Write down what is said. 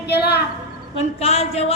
केला. पण काल जेव्हा